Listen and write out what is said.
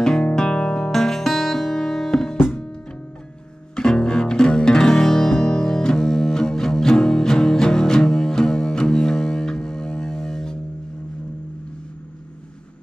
(no speech)